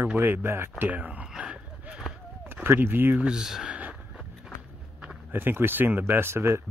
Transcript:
Our way back down. The pretty views. I think we've seen the best of it.